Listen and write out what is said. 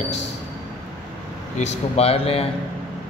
इसको बाहर ले आए।